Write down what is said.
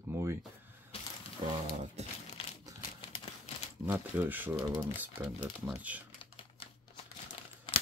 Movie, but not really sure I want to spend that much.